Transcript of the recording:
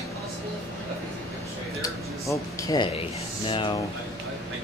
Okay, now.